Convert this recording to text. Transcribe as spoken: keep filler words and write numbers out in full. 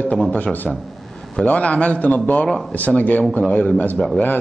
تمنتاشر سنة. فلو أنا عملت نظاره السنة الجاية ممكن أغير المقاس بعدها.